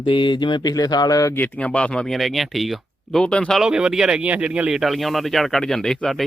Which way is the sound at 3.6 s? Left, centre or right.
Centre.